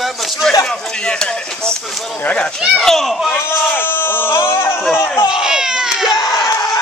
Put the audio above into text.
Straight up the ass. Here, I got you. Oh my God! Oh!